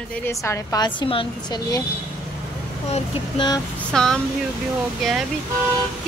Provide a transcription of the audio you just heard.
दे रही है, 5:30 ही मान के चलिए। और कितना शाम भी हो गया है अभी।